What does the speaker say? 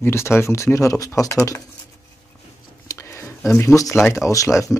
Wie das Teil funktioniert hat, ob es passt hat. Ich musste es leicht ausschleifen.